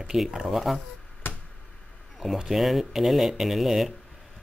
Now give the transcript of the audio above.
Kill @a. Como estoy en el Nether.